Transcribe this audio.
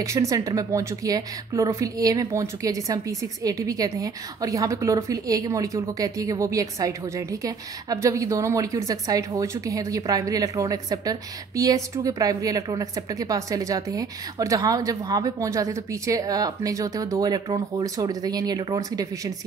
Reaction centre में पहुंच चुकी है, क्लोरोफिल ए में पहुंच चुकी है, जिसे हम P6AT भी कहते हैं। और यहाँ पे क्लोरोफिल ए के मॉलिक्यूल को कहती है कि वो भी एक्साइट हो जाए, ठीक है। अब जब ये दोनों मॉलिक्यूल्स एक्साइट हो चुके हैं तो ये primary electron acceptor PS2 के primary electron acceptor के पास चले जाते हैं और जहाँ जब वहाँ पे पहुँच जाते हैं तो पीछे अपने जो होते हैं वो दो इलेक्ट्रॉन होल्स छोड़ देते हैं, यानी इलेक्ट्रॉन्स की डेफिशिएंसी।